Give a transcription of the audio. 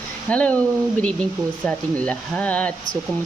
Hello! Good evening po sa ating lahat. So, kumusta?